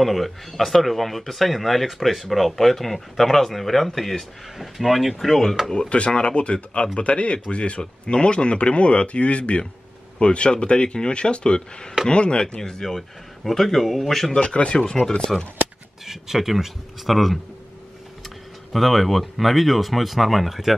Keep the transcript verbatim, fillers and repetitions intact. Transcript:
Оставлю вам в описании, на Алиэкспрессе брал, поэтому там разные варианты есть, но они клевые, то есть она работает от батареек вот здесь вот, но можно напрямую от ю эс би. Вот, сейчас батарейки не участвуют, но можно и от них сделать. В итоге очень даже красиво смотрится. Сейчас, Тёмыч, осторожно. Ну давай, вот, на видео смотрится нормально, хотя...